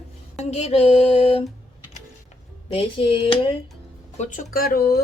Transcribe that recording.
참기름, 매실, 고춧가루.